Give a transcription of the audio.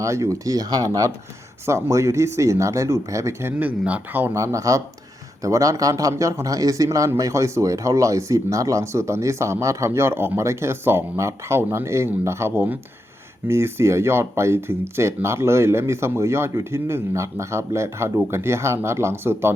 อยู่ที่ 5 นัด เสมออยู่ที่ 4 นัดและหลุดแพ้ไปแค่ 1 นัดเท่านั้นนะครับ แต่ว่าด้านการทำยอดของทางเอซีมิลานไม่ค่อยสวยเท่าไหร่ 10 นัดหลังสุดตอนนี้สามารถทำยอดออกมาได้แค่ 2 นัดเท่านั้นเองนะครับผม มีเสียยอดไปถึง 7 นัดเลย และมีเสมอยอดอยู่ที่ 1 นัดนะครับ และถ้าดูกันที่ 5 นัดหลังสุดตอน